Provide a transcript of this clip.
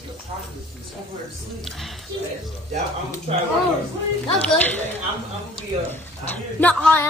Oh, that's good. Not hot.